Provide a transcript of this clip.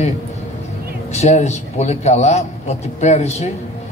Ξέρεις πολύ καλά ότι πέρυσι